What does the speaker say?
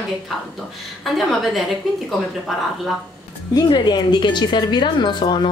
Che caldo. Andiamo a vedere quindi come prepararla. Gli ingredienti che ci serviranno sono